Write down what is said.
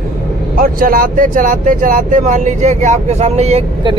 और चलाते चलाते चलाते मान लीजिए कि आपके सामने ये।